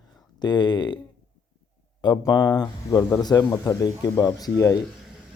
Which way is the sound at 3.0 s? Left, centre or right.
Left.